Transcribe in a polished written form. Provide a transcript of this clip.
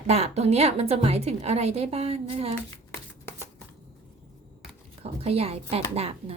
ดาบตรงนี้มันจะหมายถึงอะไรได้บ้างนะคะ ขอขยาย 8 ดาบหน่อย